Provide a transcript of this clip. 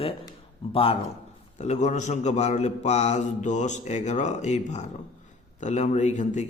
12। তাহলে গণসংখ্যা 12 হলে 5, 10, 11, এই 12। তাহলে আমরা এইখান থেকে।